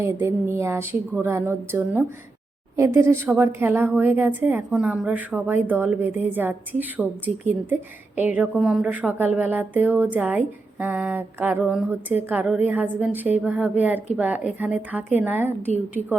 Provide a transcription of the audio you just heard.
এদের নিয়ে আসি ঘোরানোর জন্য। এদের সবার খেলা হয়ে গেছে, এখন আমরা সবাই দল বেঁধে যাচ্ছি সবজি কিনতে। এইরকম আমরা সকালবেলাতেও যাই, কারণ হচ্ছে কারোরই হাজব্যান্ড সেইভাবে আর কি বা এখানে থাকে না, ডিউটি।